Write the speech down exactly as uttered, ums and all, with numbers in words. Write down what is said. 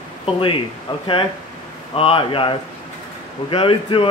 Flee, okay? Alright, guys. We're gonna be doing.